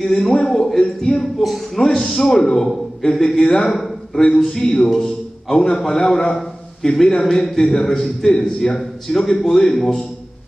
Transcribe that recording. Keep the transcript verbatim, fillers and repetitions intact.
Que de nuevo el tiempo no es solo el de quedar reducidos a una palabra que meramente es de resistencia, sino que podemos